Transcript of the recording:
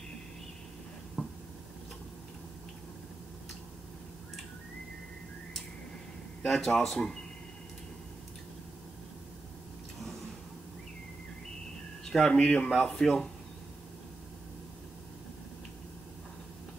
That's awesome. It's got a medium mouthfeel.